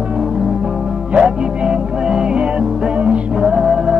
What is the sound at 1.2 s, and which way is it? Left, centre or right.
Music, centre.